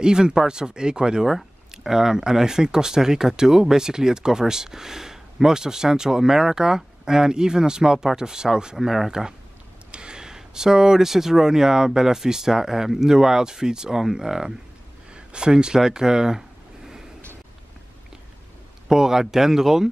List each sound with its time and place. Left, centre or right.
0.0 s speech: centre
8.7 s speech: centre
9.8 s speech: right
15.1 s a sound: right
18.9 s speech: centre